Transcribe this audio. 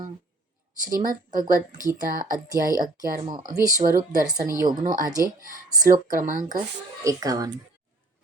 શ્રીમદ ભગવદ્ ગીતા અધ્યાય 11મો, વિશ્વરૂપ દર્શન યોગનો આજે શ્લોક ક્રમાંક 51.